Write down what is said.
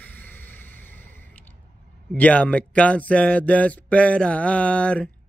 Ya me cansé de esperar.